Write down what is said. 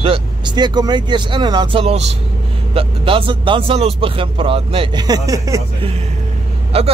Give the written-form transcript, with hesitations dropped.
So steek hom net eers in en dan sal ons begin praat, nê. Nee.